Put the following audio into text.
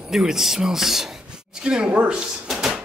Dude, it smells. It's getting worse.